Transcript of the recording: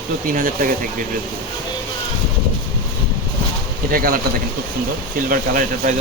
তো 3000 টাকায় থাকবে ড্রেসগুলো। এটা কালারটা দেখেন খুব সুন্দর সিলভার কালার, এটার প্রাইস।